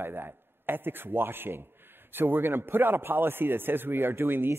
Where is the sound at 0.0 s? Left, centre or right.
Right.